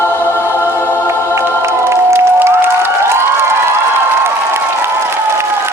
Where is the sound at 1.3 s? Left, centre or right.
Right.